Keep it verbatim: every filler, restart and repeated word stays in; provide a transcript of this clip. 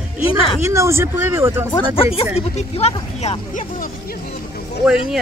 Инна, Инна уже плывет, вон, Вот, вот смотрите. Если бы ты пила, как я, тебе было бы, тебе было бы комфортно. Ой, нет.